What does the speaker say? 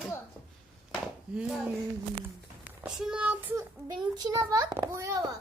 Şunun altı, benimkine bak, boya bak.